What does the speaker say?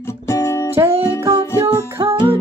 Take off your coat.